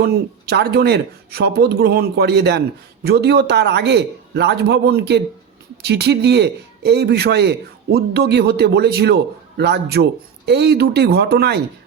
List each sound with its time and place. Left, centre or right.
0.0 s speech: right